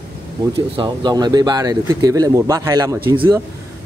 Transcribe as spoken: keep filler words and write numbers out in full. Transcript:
bốn triệu sáu. Dòng này bê ba này được thiết kế với lại một bát hai lăm ở chính giữa.